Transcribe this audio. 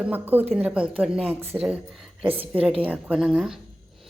ಮಕ್ಕಳು ತಿಂದ್ರೆ ಬಲ್ತು snacks recipe ready ಹಾಕುವ ನಂಗೆ.